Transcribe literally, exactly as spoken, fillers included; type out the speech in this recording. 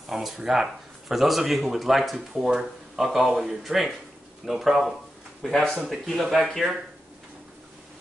Almost forgot. For those of you who would like to pour alcohol with your drink, no problem. We have some tequila back here.